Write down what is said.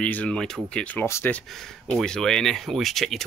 Reason my toolkit's lost it. Always the way, innit? Always check your